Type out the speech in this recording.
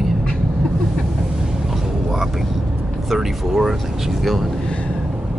A whole whopping 34, I think she's going.